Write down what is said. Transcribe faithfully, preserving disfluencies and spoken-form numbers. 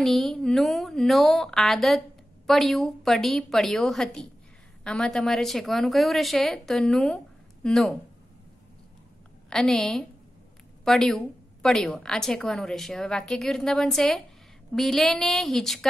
નું નો આદત પડ્યું, પડી, પડ્યો હતી. આમાં તમારે છેકવાનું કયું રહેશે? તો નું, નો અને પડ્યું, પડ્યો, આ છેકવાનું રહેશે. હવે વાક્ય કેવી રીતના બનશે? બિલેને હિંચકા.